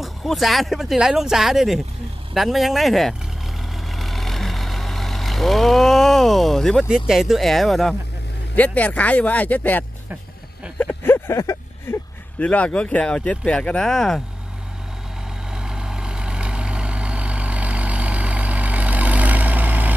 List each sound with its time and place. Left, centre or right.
0.0 s speech: centre
0.9 s speech: centre
3.9 s vehicle: centre
6.8 s speech: centre
8.5 s speech: left
11.1 s vehicle: left
11.9 s a sound: left
12.4 s speech: left
13.8 s speech: centre
15.5 s vehicle: centre; by 19.9 s right